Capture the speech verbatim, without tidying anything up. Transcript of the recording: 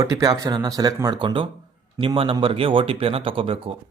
O T P ಆಪ್ಷನನ್ನು select ಮಾಡಿಕೊಂಡು ನಿಮ್ಮ ನಂಬರ್ಗೆ ಒ ಟಿ ಪಿಯನ್ನು ತಗೋಬೇಕು.